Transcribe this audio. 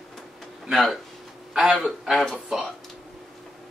Now, I have a thought.